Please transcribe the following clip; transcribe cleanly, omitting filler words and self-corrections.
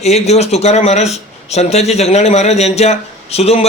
एक दिवस तुकाराम महाराज संताजी जगनाडे महाराज यांच्या सुदुंबर.